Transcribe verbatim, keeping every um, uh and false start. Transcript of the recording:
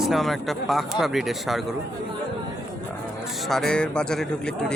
আমরা একটা পাখরা ব্রিডের ষাঁড় গরু। আহ, ষাঁড়ের বাজারে ঢুকলে একটু।